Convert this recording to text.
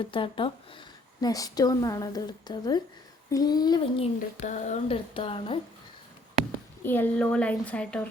എടുത്താട്ടോ. നെസ്റ്റോന്നാണ് ഇത് എടുത്തത്. നല്ല ഭംഗിയുണ്ട് കേട്ടോ, അതുകൊണ്ട് എടുത്തതാണ്. യെല്ലോ ലൈൻസ് ആയിട്ട്.